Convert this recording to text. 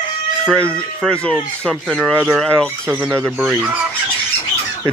Frizzled something or other else of another breed.